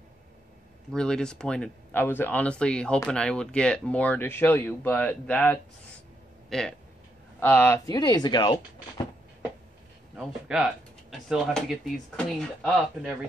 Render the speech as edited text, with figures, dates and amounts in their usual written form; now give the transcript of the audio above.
Really disappointed. I was honestly hoping I would get more to show you, but that's it. A few days ago, I almost forgot, I still have to get these cleaned up and everything.